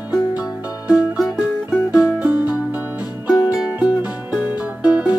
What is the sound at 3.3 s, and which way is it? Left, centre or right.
Music, left.